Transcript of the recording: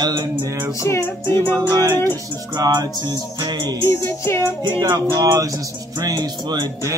Champ. Leave a like and subscribe to his page. He's a champ. He got vlogs and some streams for a day.